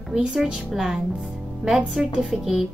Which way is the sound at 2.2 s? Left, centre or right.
Centre.